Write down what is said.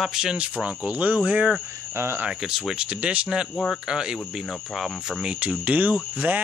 Options for Uncle Lou here. I could switch to Dish Network. It would be no problem for me to do that.